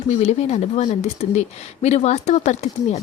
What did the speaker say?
మీ విలువైన అనుభవాన్ని అందిస్తుంది. మీరు వాస్తవ పరిస్థితిని